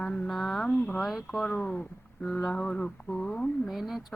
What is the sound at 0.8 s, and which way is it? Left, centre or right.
Speech, left.